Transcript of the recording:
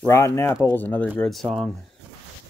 Rotten Apples, another good song.